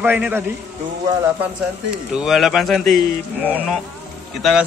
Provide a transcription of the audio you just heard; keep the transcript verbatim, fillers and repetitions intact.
Apa ini tadi? dua puluh delapan sentimeter. dua puluh delapan sentimeter mono. Kita kasih.